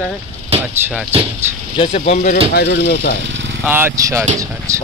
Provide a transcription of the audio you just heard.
अच्छा अच्छा अच्छा, जैसे बॉम्बे road high road में होता है। अच्छा अच्छा अच्छा।